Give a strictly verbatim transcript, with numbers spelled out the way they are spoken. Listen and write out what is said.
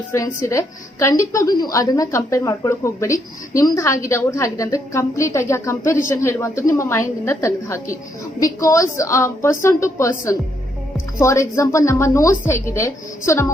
Difference ಇದೆ. ಖಂಡಿತವಾಗ್ಲೂ ನೀವು ಅದನ್ನ ಕಂಪೇರ್ ಮಾಡ್ಕೊಳಕ್ ಹೋಗ್ಬೇಡಿ. ನಿಮ್ದು ಆಗಿದೆ, ಅವ್ರದ್ದು ಆಗಿದೆ ಅಂದ್ರೆ ಕಂಪ್ಲೀಟ್ ಆಗಿ ಆ ಕಂಪ್ಯಾರಿಸನ್ ಹೇಳುವಂಥದ್ದು ನಿಮ್ಮ ಮೈಂಡ್ ಇಂದ ತೆಗೆದು ಹಾಕಿ, because person to person, for example, ನಮ್ಮ ನೋಸ್ ಹೇಗಿದೆ, ಸೊ ನಮ್ಮ.